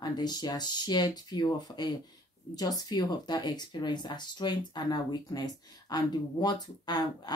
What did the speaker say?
And then she has shared just few of that experience, her strength and her weakness, and what.